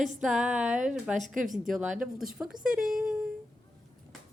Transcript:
Arkadaşlar, başka videolarda buluşmak üzere.